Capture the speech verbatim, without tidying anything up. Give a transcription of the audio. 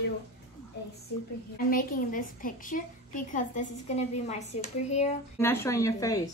A superhero. I'm making this picture because this is gonna be my superhero. Not showing your face.